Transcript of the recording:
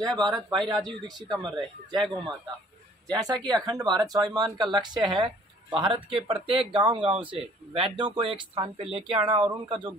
जय भारत, भाई राजीव दीक्षित अमर रहे। जय गौ माता। जैसा कि अखंड भारत स्वाभिमान का लक्ष्य है भारत के प्रत्येक गांव-गांव से वैद्यों को एक स्थान पे लेके आना और उनका जो।